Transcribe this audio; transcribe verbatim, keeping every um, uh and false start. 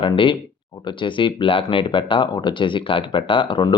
అండి. ఒకటి వచ్చేసి బ్లాక్ నైట్ పెట్ట, ఒకటి వచ్చేసి కాకి పెట్ట. రెండు.